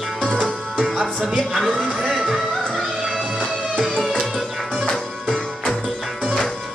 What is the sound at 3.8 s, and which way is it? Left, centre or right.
Music, centre.